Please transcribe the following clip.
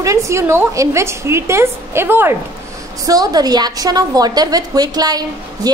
Students, you know, in which heat is evolved. So the reaction of water with quicklime, ये